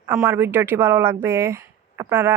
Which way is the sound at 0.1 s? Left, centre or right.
Centre.